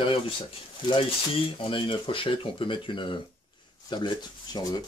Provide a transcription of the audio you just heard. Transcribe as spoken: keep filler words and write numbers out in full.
L'intérieur du sac. Là, ici, on a une pochette où on peut mettre une tablette, si on veut.